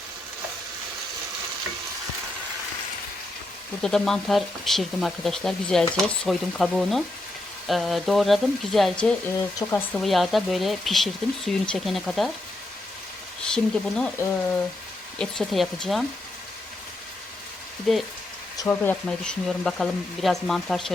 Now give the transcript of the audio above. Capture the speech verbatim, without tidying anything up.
Burada da mantar pişirdim arkadaşlar. Güzelce soydum kabuğunu. Ee, doğradım. Güzelce e, çok az sıvı yağda böyle pişirdim. Suyunu çekene kadar. Şimdi bunu e, et sote yapacağım. Bir de çorba yapmayı düşünüyorum. Bakalım biraz mantar çorbası.